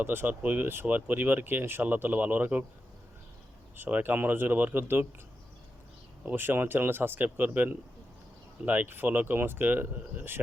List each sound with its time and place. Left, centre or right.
0.0 s speech: right
3.8 s speech: right
6.2 s speech: right